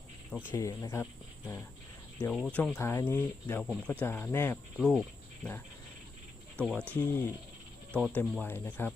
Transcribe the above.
โอเคนะครับนะเดี๋ยวช่วงท้ายนี้เดี๋ยวผมก็จะแนบรูปนะ ตัวที่ โตเต็มวัยนะครับ